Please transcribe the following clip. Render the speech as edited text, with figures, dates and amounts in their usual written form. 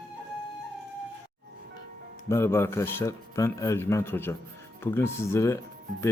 Merhaba arkadaşlar, ben Ercüment Hoca. Bugün sizlere